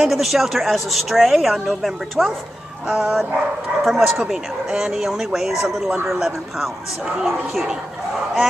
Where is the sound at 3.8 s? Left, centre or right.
Centre.